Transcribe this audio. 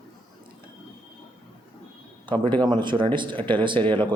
కంప్లీట్గా మనకు చూడండి, టెర్రస్ ఏరియాలోకి.